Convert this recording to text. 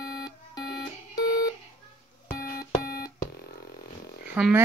I'm